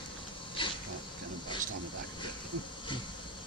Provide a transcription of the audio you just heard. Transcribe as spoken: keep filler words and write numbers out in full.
Right, going back, stand the back a bit.